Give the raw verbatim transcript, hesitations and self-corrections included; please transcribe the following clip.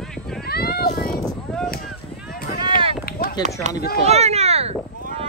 I kept trying to get that. Corner.